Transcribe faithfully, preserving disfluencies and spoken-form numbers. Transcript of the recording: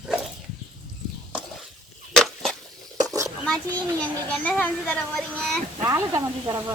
அம்மாச்சி, நீங்க எங்களுக்கு என்ன சமைச்சு தர போறீங்க? இறால் சமைச்சு தர.